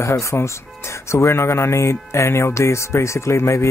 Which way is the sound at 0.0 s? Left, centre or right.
Left.